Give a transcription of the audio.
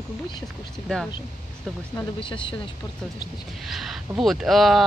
Вы будете сейчас кушать или Да. Позже? С удовольствием. Надо будет сейчас еще, значит, порцию две штучки. Вот.